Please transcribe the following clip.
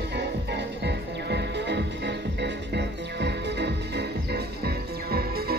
(no speech)